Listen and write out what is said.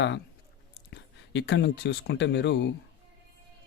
ఇక్కడ నుంచి చూసుకుంటే మీరు.